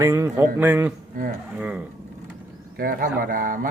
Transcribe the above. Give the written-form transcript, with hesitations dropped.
51 61 เออ แต่ธรรมดา